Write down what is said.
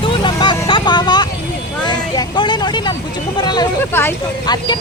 ನಮ್ಮ ಅಕ್ಕ ಮಾವ ಹೆಂಗೋಳೆ ನೋಡಿ, ನಮ್ ಭುಜಕ್ಕೂ ಬರಲ್ಲ ಇವ್ಳು. ಅದಕ್ಕೆ.